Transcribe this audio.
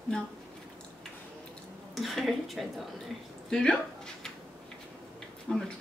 No. I already tried that one there. Did you? I'm gonna.